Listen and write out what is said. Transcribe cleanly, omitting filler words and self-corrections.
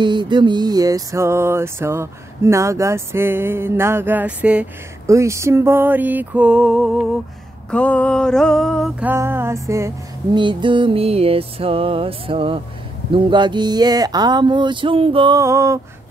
믿음 위에 서서 나가세 나가세 의심 버리고 걸어가세. 믿음 위에 서서 눈과 귀에 아무 증거.